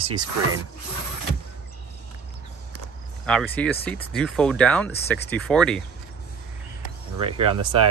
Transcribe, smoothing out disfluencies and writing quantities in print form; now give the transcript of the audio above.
Screen. Obviously, the seats do fold down 60-40. And right here on the side,